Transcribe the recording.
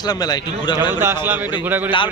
আসলাম মেলায় একটু ঘোরাঘুরি কেবল তো আসলাম একটু ঘোরাঘুরি।